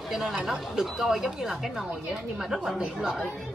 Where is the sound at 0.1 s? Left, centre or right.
Centre.